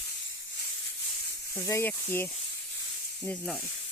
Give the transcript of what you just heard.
Вже як є, не знаю.